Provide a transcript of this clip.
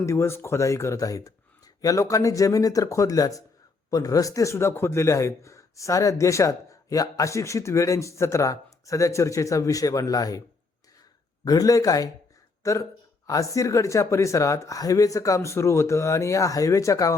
दिवस खोदाई करत आहेत. या लोकांनी जमिनी तर खोदल्याच, पण रस्ते सुद्धा खोदलेले आहेत. साऱ्या देशात या अशिक्षित वेड्यांची जत्रा सध्या चर्चेचा विषय बनला आहे. घडलंय काय, तर असीरगडच्या परिसरात हायवेचं काम सुरू होतं आणि या हायवेच्या कामा.